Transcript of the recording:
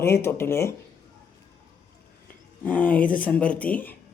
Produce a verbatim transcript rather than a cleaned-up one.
ஒரே தொட்டில். இது செம்பருத்தி.